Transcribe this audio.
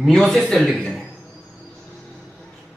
Meiosis cell division है।